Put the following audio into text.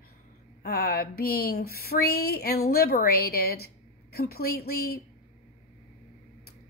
Being free and liberated completely.